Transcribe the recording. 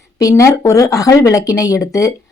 பின்னர் ஒரு அகல் விளக்கினை எடுத்து